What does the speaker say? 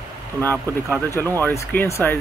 तो मैं आपको दिखाते चलूँ। और स्क्रीन साइज़।